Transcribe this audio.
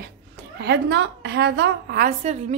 عندنا هذا عصير.